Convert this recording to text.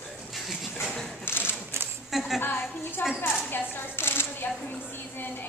Can you talk about the guest stars planned for the upcoming season?